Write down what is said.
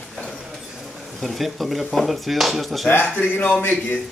Það eru 15 milljón krónur, þriðja síðasta sinn. Þetta er ekki nógu mikið.